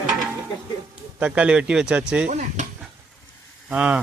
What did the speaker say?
தக்காளி வெட்டி வச்சாச்சு.